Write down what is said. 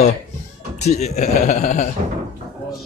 Yeah.